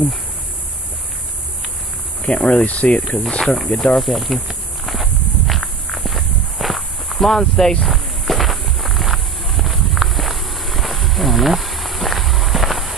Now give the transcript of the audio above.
Can't really see it because it's starting to get dark out here. Come on, Stace. Come on, man.